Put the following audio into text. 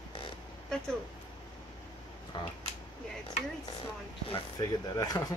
That's a... Yeah, it's really small and cute. I figured that out.